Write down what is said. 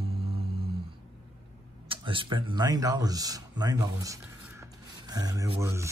I spent $9, and it was